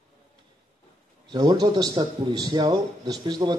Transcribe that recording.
Segons l'atestat policial, després de la.